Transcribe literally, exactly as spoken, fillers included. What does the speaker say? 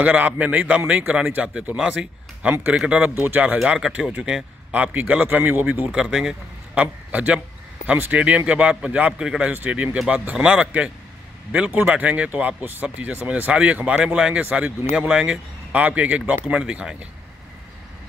अगर आप में नहीं दम नहीं करानी चाहते तो ना सही। हम क्रिकेटर अब दो चार हज़ार इकट्ठे हो चुके हैं, आपकी गलतफहमी वो भी दूर कर देंगे। अब जब हम स्टेडियम के बाद, पंजाब क्रिकेट स्टेडियम के बाद धरना रख के बिल्कुल बैठेंगे तो आपको सब चीज़ें समझ, सारी अखबारें बुलाएंगे, सारी दुनिया बुलाएंगे, आपके एक एक डॉक्यूमेंट दिखाएंगे।